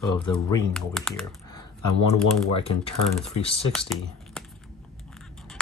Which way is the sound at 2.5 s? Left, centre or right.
Centre.